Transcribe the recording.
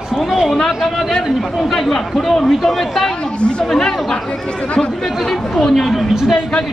そのお仲間である日本会議はこれを認めたいの認めないのか、特別立法による一大限り。